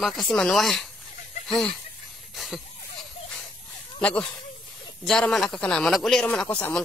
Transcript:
Mga kasimanwa. Dya ruman ako kanamon. Nag-uli ruman ako sa amon.